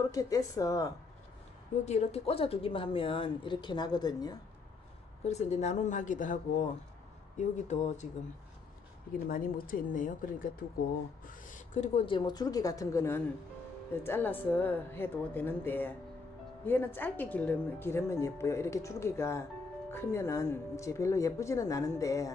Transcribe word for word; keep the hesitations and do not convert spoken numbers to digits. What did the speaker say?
이렇게 떼서 여기 이렇게 꽂아 두기만 하면 이렇게 나거든요. 그래서 이제 나눔하기도 하고, 여기도 지금 여기는 많이 묻혀 있네요. 그러니까 두고, 그리고 이제 뭐 줄기 같은 거는 잘라서 해도 되는데 얘는 짧게 기르면, 기르면 예뻐요. 이렇게 줄기가 크면은 이제 별로 예쁘지는 않은데.